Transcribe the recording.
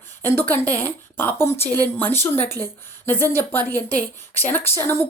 ఎందుకంటే పాపం చేయలేని మనిషి ఉండట్లేదు. నిజం చెప్పాలి అంటే క్షణక్షణము.